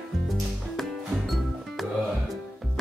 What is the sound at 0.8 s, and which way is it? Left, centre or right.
Music, centre.